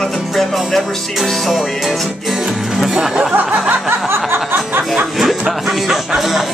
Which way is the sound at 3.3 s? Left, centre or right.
Right.